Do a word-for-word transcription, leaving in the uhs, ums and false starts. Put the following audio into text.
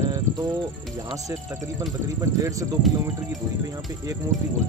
तो यहाँ से तकरीबन तकरीबन डेढ़ से दो किलोमीटर की दूरी पे यहाँ पे एक मूर्ति।